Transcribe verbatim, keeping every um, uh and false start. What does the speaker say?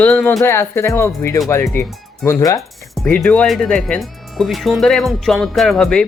চলুন বন্ধুরা, আজকে দেখাবো ভিডিও কোয়ালিটি। বন্ধুরা, ভিডিও কোয়ালিটি দেখেন, খুবই সুন্দর এবং চমৎকারভাবে।